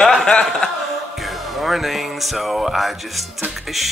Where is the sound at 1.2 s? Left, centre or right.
Centre.